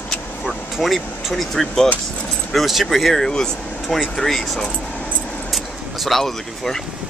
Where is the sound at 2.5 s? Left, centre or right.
Centre.